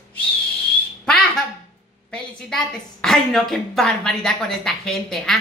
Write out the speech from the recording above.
¡Pah! ¡Felicidades! Ay, no, qué barbaridad con esta gente, ¿ah?